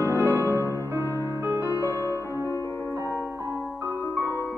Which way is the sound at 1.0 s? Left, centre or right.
Left.